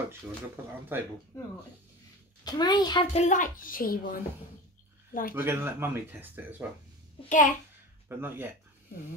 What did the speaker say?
Lychee one, do you put that on the table? Oh. Can I have the lychee one? Lychee. We're going to let Mummy test it as well. Okay. But not yet.